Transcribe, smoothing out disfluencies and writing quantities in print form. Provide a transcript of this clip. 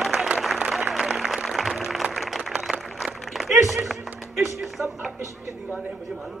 इश्क, इश्क, सब आप इश्क के दीवाने हैं, मुझे मालूम।